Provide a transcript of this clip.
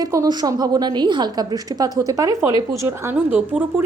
কোনো সম্ভাবনা নেই, হালকা বৃষ্টিপাত হতে পারে, ফলে পুজোর আনন্দ পুরোপুরি।